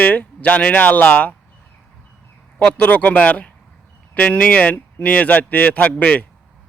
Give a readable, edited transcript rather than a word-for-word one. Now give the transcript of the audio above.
জানি না আল্লাহ কত রকমের ট্রেন্ডিংয়ে নিয়ে যাইতে থাকবে।